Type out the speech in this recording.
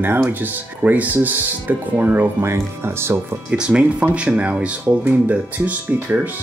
Now it just graces the corner of my sofa. Its main function now is holding the two speakers.